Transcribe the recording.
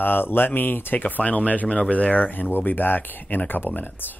Let me take a final measurement over there and we'll be back in a couple minutes.